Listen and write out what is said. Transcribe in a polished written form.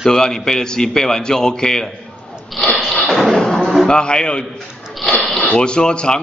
这我要你背的事情背完就 OK 了。那还有，我说长。